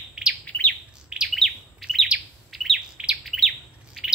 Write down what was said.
(no speech)